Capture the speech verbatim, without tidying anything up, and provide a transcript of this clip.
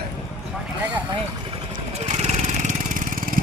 (no speech)